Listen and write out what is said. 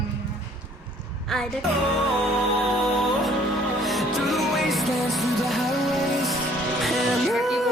আর এটা Through the wastelands, through the highways, and.